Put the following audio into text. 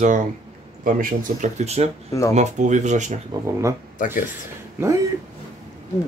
Za 2 miesiące praktycznie. No. Ma w połowie września chyba wolne. Tak jest. No i.